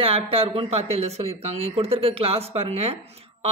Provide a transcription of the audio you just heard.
ஆப்டாக இருக்கும்னு பார்த்து எழுத சொல்லியிருக்காங்க. இங்கே கொடுத்துருக்க கிளாஸ் பாருங்கள்.